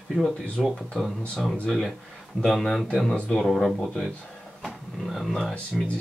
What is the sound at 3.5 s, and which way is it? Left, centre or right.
Speech, centre.